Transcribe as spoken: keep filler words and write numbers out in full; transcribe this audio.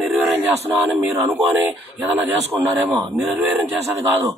నిర్వీర్యం చేస్తున్నామని మీరు అనుకోని ఏదైనా చేసుకున్నారేమో, నిర్వీర్యం చేసేది కాదు.